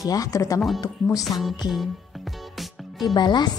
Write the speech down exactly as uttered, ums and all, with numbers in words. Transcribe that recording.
Ya, terutama untuk Musang King. Tibalah.